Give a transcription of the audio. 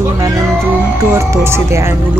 ನಾನು room tour ತೋರಿಸಿದೆ and.